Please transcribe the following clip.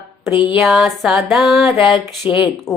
प्रिया सदा रक्षेत्।